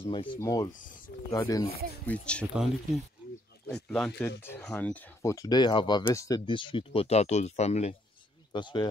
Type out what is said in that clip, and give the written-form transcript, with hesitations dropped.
My small garden which I planted, and for today I have harvested these sweet potatoes, family. That's where.